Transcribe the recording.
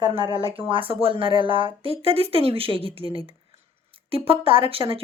करणाऱ्याला किंवा असं बोलणाऱ्याला ते कधीच त्यांनी विषय घेतले नाहीत. ती फक्त आरक्षणाची.